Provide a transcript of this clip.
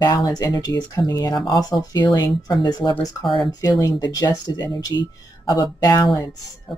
Balance energy is coming in. I'm also feeling from this Lovers card, I'm feeling the Justice energy of a balance.